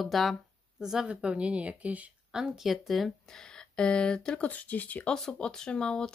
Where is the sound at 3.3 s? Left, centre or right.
Centre; by 5.1 s left.